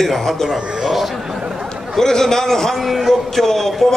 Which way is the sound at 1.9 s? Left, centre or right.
Centre.